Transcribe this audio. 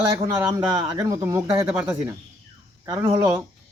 এখন আর আমরা আগের মতো মুখ দেখাতে পারতাছি না। কারণ হলো